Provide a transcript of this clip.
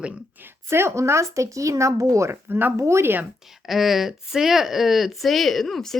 Це у нас такий набор. В наборі це, ну, всі.